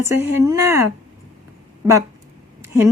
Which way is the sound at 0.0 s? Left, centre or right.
Centre.